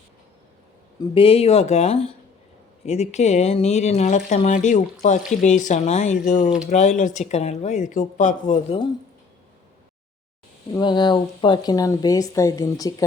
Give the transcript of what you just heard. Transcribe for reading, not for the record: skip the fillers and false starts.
ಬೇಯುವಾಗ ಇದಕ್ಕೆ ನೀರಿನ ಅಳತೆ ಮಾಡಿ ಉಪ್ಪು ಹಾಕಿ ಬೇಯಿಸೋಣ. ಇದು ಬ್ರಾಯ್ಲರ್ ಚಿಕನ್ ಅಲ್ವಾ, ಇದಕ್ಕೆ ಉಪ್ಪು ಹಾಕ್ಬೋದು. ಇವಾಗ ಉಪ್ಪು ಹಾಕಿ ನಾನು ಬೇಯಿಸ್ತಾ ಇದ್ದೀನಿ ಚಿಕನ್.